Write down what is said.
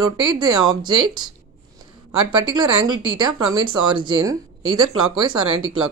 Rotate the object at particular angle theta from its origin, either clockwise or anti-clockwise.